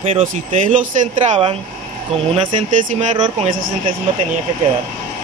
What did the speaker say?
Pero si ustedes los centraban con una centésima de error, con esa centésima tenía que quedar.